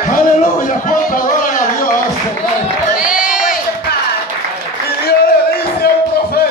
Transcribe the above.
Aleluya, cuánto adoran a Dios. Worship God. Y Dios le dice al profeta.